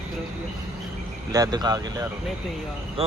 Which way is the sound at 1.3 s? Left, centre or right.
Centre.